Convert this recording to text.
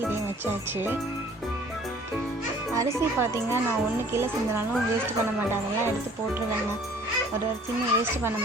இதையும் வச்சாச்சு. அரிசி பார்த்திங்கன்னா நான் 1 கிலோ செஞ்சாலும் வேஸ்ட்டு பண்ண மாட்டேன். அதெல்லாம் எடுத்து போட்டுருவேங்க. ஒரு அரிசியுமே வேஸ்ட்டு பண்ண.